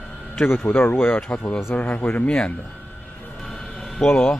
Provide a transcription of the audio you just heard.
这个土豆如果要炒土豆丝儿，还会是面的。菠萝。